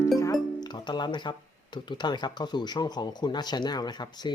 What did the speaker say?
ครับขอต้อนรับนะครับทุกท่านนะครับเข้าสู่ช่องของคุณนัท Channel นะครับซึ่ง